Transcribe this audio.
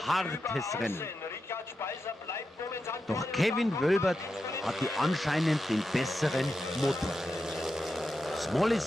Hartes Rennen. Doch Kevin Wölbert hatte anscheinend den besseren Motor. Smollis.